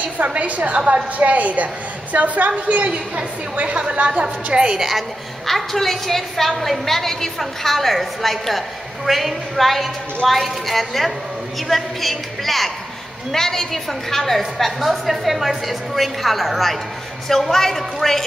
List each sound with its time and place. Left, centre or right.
0.3 s a woman's voice: right
4.7 s a woman's voice: centre
5.5 s a woman's voice: centre